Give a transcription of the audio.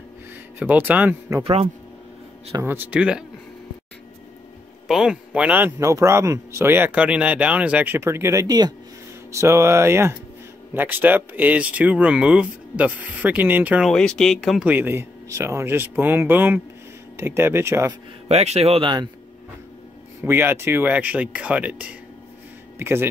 If it bolts on, no problem. So let's do that. Boom, went on, no problem. So yeah, cutting that down is actually a pretty good idea. So yeah, next step is to remove the freaking internal wastegate completely. So just boom, boom, take that bitch off. Well, actually, hold on. We got to actually cut it because it